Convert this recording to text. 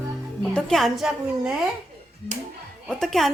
어떻게 안 자고 있네? 어떻게 안